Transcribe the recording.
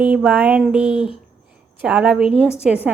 Bye అండి. చాలా videos చేశాను.